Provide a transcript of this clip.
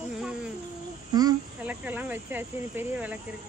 விளக்கெல்லாம் வச்சாச்சு. பெரிய விளக்கு இருக்கு.